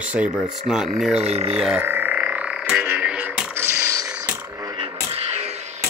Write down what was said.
Saber. It's not nearly the